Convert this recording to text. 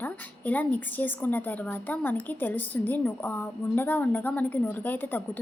ఇలా మిక్స్ చేసుకున్న తర్వాత మనకి తెలుస్తుంది, ఉండగా ఉండగా మనకి నురగ అయితే తగ్గుతుంది.